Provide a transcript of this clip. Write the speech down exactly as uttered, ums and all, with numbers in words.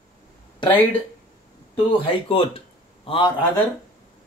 Tried to High Court or other.